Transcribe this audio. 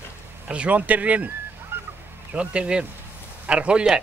Arzuanterrien, Arjolla.